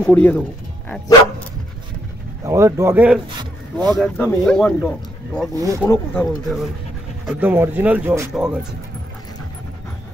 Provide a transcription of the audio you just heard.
করিয়ে দেবো। আচ্ছা। আমাদের ডগ একদম A1 dog, dog নিয়ে কোনো কথা বলতে হবে না, একদম অরিজিনাল ডগ আছে।